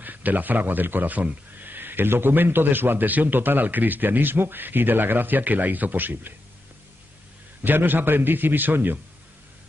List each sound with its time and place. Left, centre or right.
0.0 s speech: right
7.6 s speech: right